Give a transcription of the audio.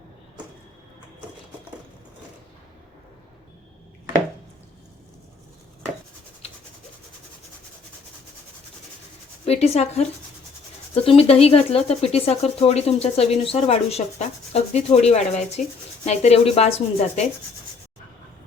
पिठी साखर, जर तुम्ही दही घातलं तर पिठी साखर थोडी तुमच्या चवीनुसार वाढवू शकता, अगदी थोडी वाढवायची, नाहीतर एवढी बास होऊन जाते.